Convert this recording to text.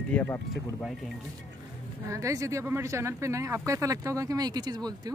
दीदी अब आपसे गुड बाय कहेंगी। गाइस यदि आप हमारे चैनल पे नए, आपको ऐसा लगता होगा कि मैं एक ही चीज़ बोलती हूँ।